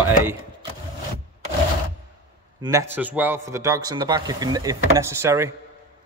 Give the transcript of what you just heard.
A net as well for the dogs in the back if necessary.